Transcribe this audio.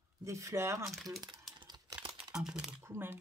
Des fleurs un peu beaucoup même.